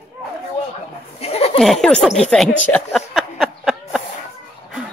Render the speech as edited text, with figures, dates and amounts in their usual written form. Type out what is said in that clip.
You're welcome. It was like he thanked you.